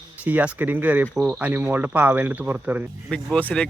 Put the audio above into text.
ഷിയാസ് കരീം കയറിയപ്പോൾ അനുമോളുടെ പാവേനെടുത്ത് പുറത്തെറിഞ്ഞു. ബിഗ് ബോസിലേക്ക്.